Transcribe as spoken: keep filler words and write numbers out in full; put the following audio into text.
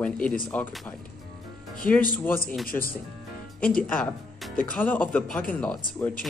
When it is occupied. Here's what's interesting. In the app, the color of the parking lots will change.